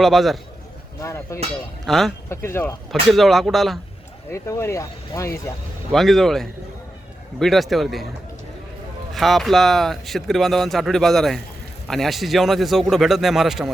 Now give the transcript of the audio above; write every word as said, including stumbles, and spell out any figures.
बाजार. नाही नाही, फकीर जवळ. हां. फकीर जवळ. फकीरजवळ. हा कुठं आला? इथं वर या, वांगीच्या. वांगीजवळ आहे, बीड रस्त्यावरती आहे. हा आपला शेतकरी बांधवांचा आठवडी बाजार आहे आणि अशी जेवणाची चव कुठं भेटत नाही महाराष्ट्रामध्ये.